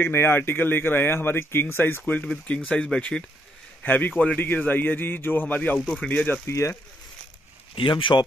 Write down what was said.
एक नया आर्टिकल लेकर आए हैं हमारी king size quilt with king size bedsheet. Heavy quality की रजाई है जी, जो हमारी आउट ऑफ इंडिया जाती है। ये हम शॉप।